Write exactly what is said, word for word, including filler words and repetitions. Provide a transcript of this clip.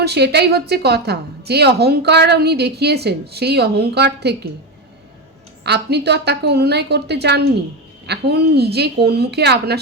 সেটাই হচ্ছে কথা, যে অহংকার উনি দেখিয়েছেন সেই অহংকার থেকে আপনি তো আর তাকে অনুনয় করতে চাননি। এখন নিজে কোন মুখে আপনার।